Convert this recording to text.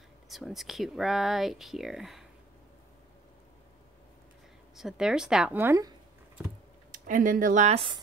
This one's cute right here. So there's that one. And then the last